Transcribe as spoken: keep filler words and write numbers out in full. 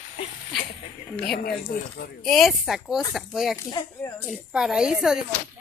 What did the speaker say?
A mí se me olvidó. Esa cosa, voy aquí. El paraíso de...